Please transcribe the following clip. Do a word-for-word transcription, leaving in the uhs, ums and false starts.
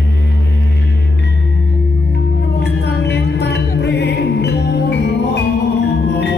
Wonten ngetan pring.